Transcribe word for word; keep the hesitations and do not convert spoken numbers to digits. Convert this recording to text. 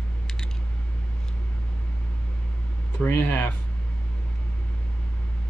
Three and a half.